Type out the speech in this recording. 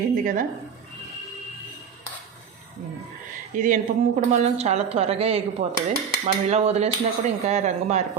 అయింది కదా. ఇది ఇనుప మూకుడు వల్ల చాలా త్వరగా ఎగిపోతుంది. మనం ఇలా వదిలేసినా కూడా ఇంకా రంగు మారిపోతుంది.